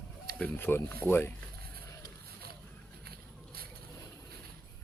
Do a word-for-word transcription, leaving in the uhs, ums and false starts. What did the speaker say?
เป็นสวนกล้วย